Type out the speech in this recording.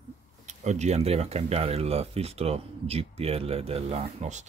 Oggi andremo a cambiare il filtro GPL della nostra.